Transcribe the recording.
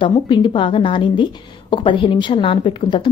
పిండి బాగా నానింది. ఒక 15 నిమిషాలు నానబెట్టుకున్న తర్వాత.